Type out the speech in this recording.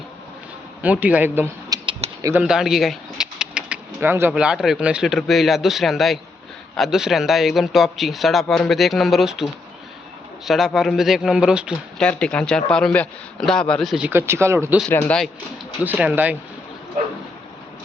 मोठी गाय, एकदम एकदम दांडगी गाय. मागं आपल्याला 18-19 लिटर पेल. आज दुसऱ्यांदा आहे, आज दुसऱ्यांदा आहे. एकदम टॉपची. सडा पारुंब्यात एक नंबर वस्तू, सडा पारुंब्यात एक नंबर वस्तू. चार ठिकाण चार पारुंब्या, 10-12 दिवसाची कच्ची कालोड. दुसऱ्यांदा आहे, दुसऱ्यांदा आहे.